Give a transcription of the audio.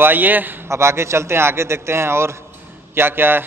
तो आइए अब आगे चलते हैं, आगे देखते हैं और क्या क्या।